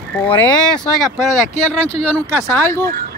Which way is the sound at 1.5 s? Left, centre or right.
Left.